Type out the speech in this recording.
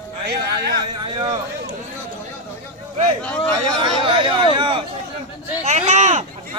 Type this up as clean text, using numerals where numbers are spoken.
Ayo, ayo, ayo, ayo. Ayo, ayo, ayo, ayo.